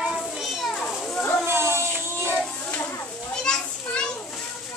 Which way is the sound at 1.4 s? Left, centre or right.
Right.